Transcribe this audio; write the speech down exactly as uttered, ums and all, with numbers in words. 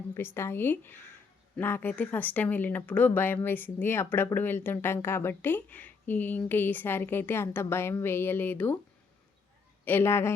కనిపిస్తాయి. నాకైతే first time వెళ్ళినప్పుడు భయం వేసింది. అప్పుడప్పుడు వెళ్తుంటాం కాబట్టి ఇంకా ఈసారికి అయితే అంత భయం వేయలేదు. ఎలాగ.